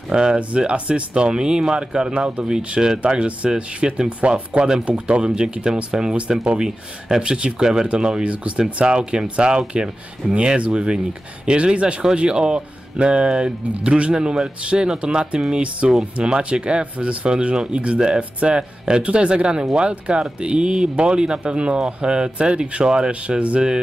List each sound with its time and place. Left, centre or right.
0.1 s speech: centre
0.6 s speech: right